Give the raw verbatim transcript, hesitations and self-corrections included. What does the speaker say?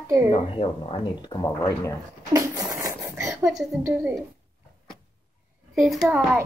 No, hell no. I need it to come off right now. What just to do this? See, it's feeling like.